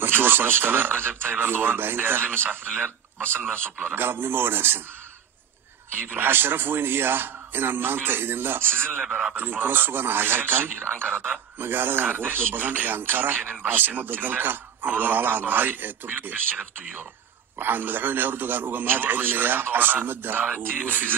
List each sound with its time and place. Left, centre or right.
0.0 s a man's voice: right
6.0 s a man's voice: right
9.0 s a man's voice: centre
9.3 s a man's voice: right